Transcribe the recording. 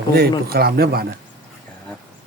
นี่ปลูกกะหล่ำเนี่ยบาดน่ะ ครับ